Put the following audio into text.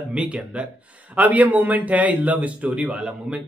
मई के अंदर। अब ये मोमेंट है लव स्टोरी वाला मोमेंट।